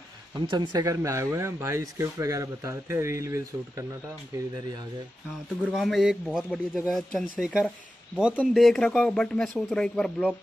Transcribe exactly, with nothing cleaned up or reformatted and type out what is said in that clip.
हम चंद्रशेखर में आए हुए हैं भाई, स्क्रिप्ट वगैरह बता रहे थे, reel we'll shoot करना था, हम फिर इधर ही आ गए। हाँ, तो गुड़गांव में एक बहुत बढ़िया जगह है चंद्रशेखर, बहुत तुम देख रखा हो, बट मैं सोच रहा हूँ एक बार ब्लॉग।